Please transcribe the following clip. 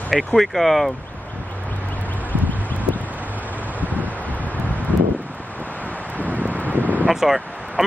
A quick, I'm sorry. I'm